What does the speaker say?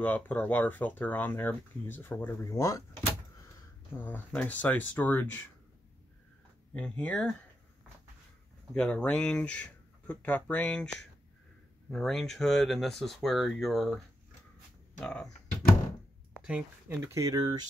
Put our water filter on there, but you can use it for whatever you want. Nice size storage in here. We got a range, cooktop range, and a range hood, and this is where your tank indicators.